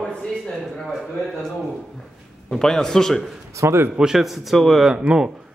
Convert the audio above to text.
Сесть на эту кровать, то это, ну... Ну понятно, слушай, смотри, получается целая, ну,